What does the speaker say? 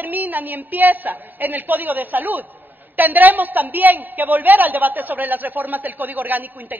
Termina ni empieza en el Código de Salud. Tendremos también que volver al debate sobre las reformas del Código Orgánico Integral.